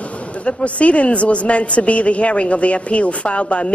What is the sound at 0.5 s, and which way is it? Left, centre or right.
A woman's voice, left.